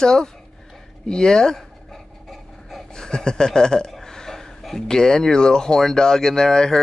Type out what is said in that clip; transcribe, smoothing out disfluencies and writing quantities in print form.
Yourself? Yeah? Again, your little horn dog in there, I heard.